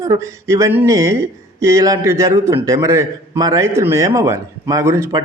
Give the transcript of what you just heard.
ఇవన్నీ ఇలాంటివి జరుగుతుంటే మరి మా రైతులు మేము ఏమవ్వాలి? మా గురించి.